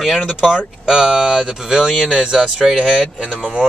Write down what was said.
You enter the park, the pavilion is straight ahead, and the memorial.